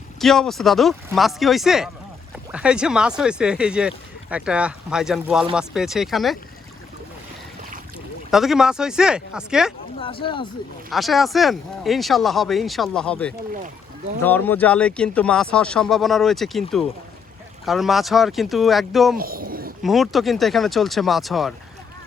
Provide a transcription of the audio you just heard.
কি অবস্থা দাদু, মাছ কি হয়েছে? এই যে মাছ হয়েছে, এই যে একটা ভাইজান বোয়াল মাছ পেয়েছে এখানে। দাদু কি মাছ হয়েছে আজকে? আশায় আছেন? ইনশাল্লাহ হবে, ইনশাল্লাহ হবে। ধর্মজালে কিন্তু মাছ হওয়ার সম্ভাবনা রয়েছে কিন্তু, কারণ মাছ হওয়ার কিন্তু একদম মুহূর্ত কিন্তু এখানে চলছে মাছ হওয়ার।